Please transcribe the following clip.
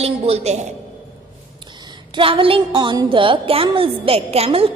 बोलते हैं। Travelling on the camel's back, camel.